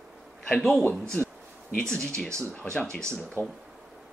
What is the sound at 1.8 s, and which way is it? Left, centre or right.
Speech, centre.